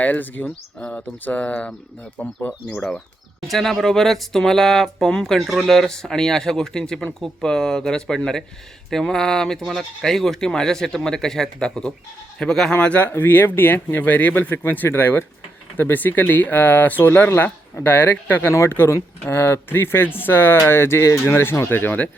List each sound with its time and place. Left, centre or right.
0.0 s speech: left
2.6 s speech: left
3.4 s speech: centre
5.4 s speech: centre
12.7 s speech: left
14.5 s speech: left
14.9 s speech: left
17.1 s speech: left
21.7 s speech: left